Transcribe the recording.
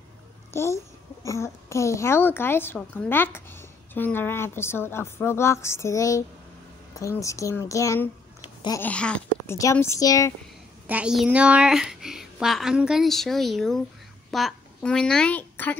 Okay, hello guys, welcome back to another episode of Roblox. Today, playing this game again that I have the jump scare that you know, but I'm gonna show you. But when I